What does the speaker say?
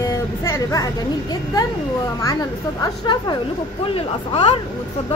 بسعر بقى جميل جدا. ومعانا الأستاذ أشرف هيقول لكم كل الأسعار، وتفضلوا.